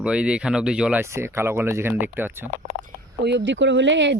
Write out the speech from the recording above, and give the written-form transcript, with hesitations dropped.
এই যে এখানে অবধি জল আসছে, কালো কালো যেখানে দেখতে পাচ্ছ, ওই অবধি করে হলে।